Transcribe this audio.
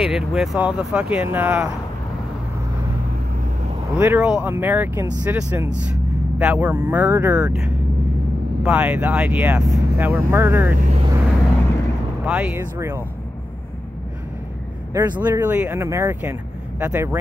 With all the fucking literal American citizens that were murdered by the IDF, that were murdered by Israel. There's literally an American that they